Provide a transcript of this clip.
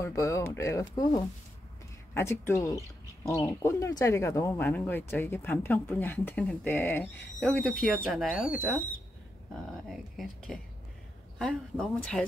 넓어요. 그래갖고 아직도 꽃놀 자리가 너무 많은 거 있죠. 이게 반평뿐이 안 되는데 여기도 비었잖아요. 그죠? 이렇게 아유, 너무 잘.